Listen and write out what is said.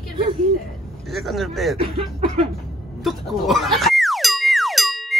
You can repeat it. You can repeat. Tuko.